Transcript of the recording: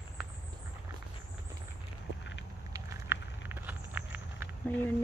Ngayon.